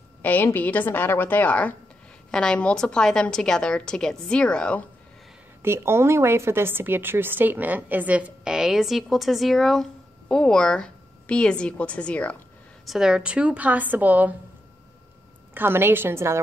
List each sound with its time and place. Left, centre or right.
0.2 s a woman's voice: left
5.6 s a woman's voice: right
8.5 s a woman's voice: centre
12.8 s a woman's voice: centre; by 14.3 s right
15.5 s a woman's voice: right